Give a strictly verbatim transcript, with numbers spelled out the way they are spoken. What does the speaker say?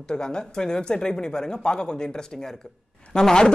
கொடுத்துருக்காங்க. ஸோ இந்த website try பண்ணி பாருங்க, பார்க்க கொஞ்சம் இன்ட்ரெஸ்டிங்கா இருக்கு. நம்ம அடுத்த